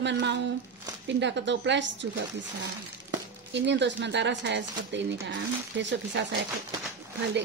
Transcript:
Teman mau pindah ke toples juga bisa. Ini untuk sementara saya seperti ini kan. Besok bisa saya balik.